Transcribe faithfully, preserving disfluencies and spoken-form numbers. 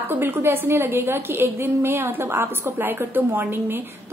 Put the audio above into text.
आपको बिल्कुल भी ऐसा नहीं लगेगा कि एक दिन में, मतलब आप इसको अप्लाई करते हो मॉर्निंग में तो।